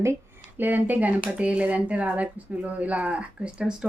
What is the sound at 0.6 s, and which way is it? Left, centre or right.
A woman's voice, right.